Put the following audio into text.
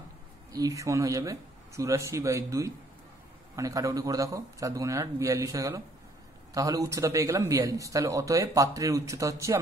এই সমান হয়ে যাবে 84/2, মানে কাটাকুটি করে দেখো 4 দুগুণে 8, 42 হয়ে গেল। তাহলে উচ্চতা পেয়ে গেলাম 42। তাহলে অতএব পাত্রের উচ্চতা হচ্ছে।